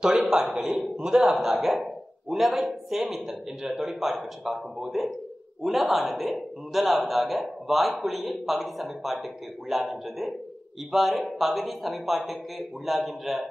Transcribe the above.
தொழிற்பாடுகளில் முதலாவதாக உணவை சேமித்தல் என்ற தொழிற்பாடு பற்றி பார்க்கும்போது, உணவானது முதலாவதாக வாய்க்குழியில் பகுதி சமிபாட்டுக்கு உள்ளாகின்றது. இவ்வாறு பகுதி சமிபாட்டுக்கு உள்ளாகின்ற